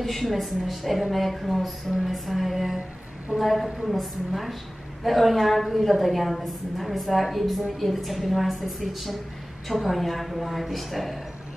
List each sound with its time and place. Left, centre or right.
0.0 s a woman's voice: centre